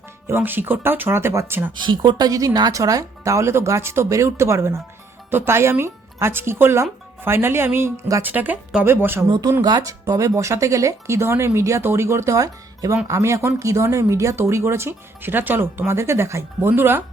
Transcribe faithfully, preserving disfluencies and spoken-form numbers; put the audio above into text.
এবং শিকড়টাও ছড়াতে পারছে না। শিকড়টা যদি না ছড়ায় তাহলে তো গাছ তো বেড়ে উঠতে পারবে না। তো তাই আমি আজ কি করলাম, ফাইনালি আমি গাছটাকে টবে বসাবো। নতুন গাছ টবে বসাতে গেলে কী ধরনের মিডিয়া তৈরি করতে হয় এবং আমি এখন কী ধরনের মিডিয়া তৈরি করেছি সেটা চলো তোমাদেরকে দেখাই। বন্ধুরা।